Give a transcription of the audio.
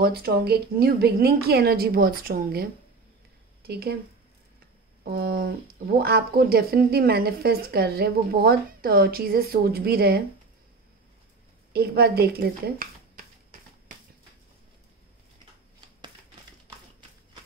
बहुत स्ट्रॉन्ग है, एक न्यू बिगनिंग की एनर्जी बहुत स्ट्रॉन्ग है, ठीक है। वो आपको डेफिनेटली मैनिफेस्ट कर रहे हैं, वो बहुत चीज़ें सोच भी रहे हैं। एक बार देख लेते हैं।